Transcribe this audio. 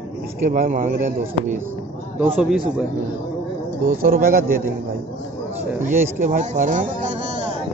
इसके भाई मांग रहे हैं 220। 220 रुपये। 200 रुपये का दे देंगे भाई। अच्छा। ये इसके भाई पर हैं।